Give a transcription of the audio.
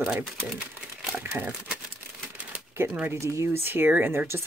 That I've been kind of getting ready to use here, and they're just